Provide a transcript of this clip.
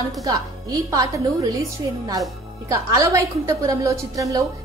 కానుకగా ఈ పాటను రిలీజ్ చేయనున్నారు. ఇక అలవైకుంఠపురంలో చిత్రంలో